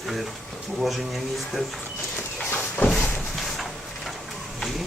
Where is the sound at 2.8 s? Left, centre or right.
Left.